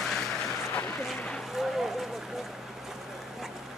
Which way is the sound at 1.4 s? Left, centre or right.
Centre.